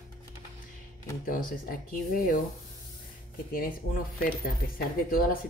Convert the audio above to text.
Entonces aquí veo que tienes una oferta, a pesar de toda la situación.